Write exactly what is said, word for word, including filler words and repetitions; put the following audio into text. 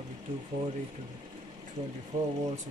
two forty to twenty-four volts.